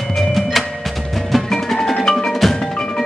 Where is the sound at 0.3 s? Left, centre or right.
Centre.